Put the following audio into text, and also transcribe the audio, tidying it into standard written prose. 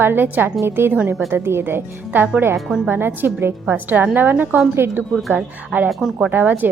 পারলে চাটনিতেই ধনেপাতা দিয়ে দেয়। তারপরে এখন বানাচ্ছি ব্রেকফাস্ট। রান্না বান্না কমপ্লিট দুপুরকার। আর এখন কটা বাজে?